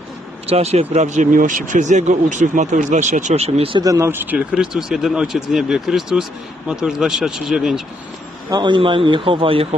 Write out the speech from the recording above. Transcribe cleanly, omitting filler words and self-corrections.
W czasie, prawdzie, miłości przez Jego uczniów, Mateusz 23:8. Jest jeden nauczyciel Chrystus, jeden Ojciec w niebie Chrystus, Mateusz 23:9. A oni mają Jehowa, Jehowa.